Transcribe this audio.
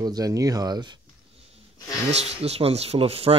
Towards our new hive. And this one's full of